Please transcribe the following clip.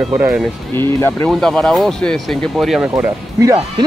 Mejorar en eso. Y la pregunta para vos es, ¿en qué podría mejorar? Mirá,